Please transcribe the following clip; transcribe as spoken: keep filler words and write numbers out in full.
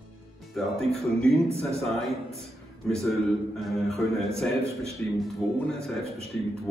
Der Artikel neunzehn sagt, man soll äh, können selbstbestimmt wohnen, selbstbestimmt.